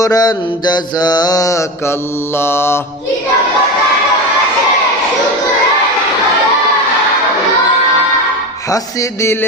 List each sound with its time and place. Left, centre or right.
0.0 s mantra: left
2.4 s mantra: left
9.2 s music: left